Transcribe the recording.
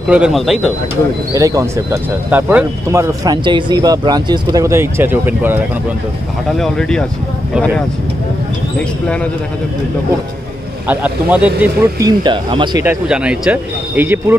মাইক্রোওয়েভের মতো, তাই তো? এটাই কনসেপ্ট। আচ্ছা, তারপরে তোমার ফ্র্যাঞ্চাইজি বা ব্রাঞ্চেস কোথায় কোথায় ইচ্ছা আছে ওপেন করার এখনো পর্যন্ত? ঘাটালে অলরেডি আছে, এখানে আছে। নেক্সট প্ল্যান আছে, দেখা যাক দুর্গাপুর। আর তোমাদের যে পুরো টিমটা, আমার সেটা একটু জানার ইচ্ছা, এই যে পুরো।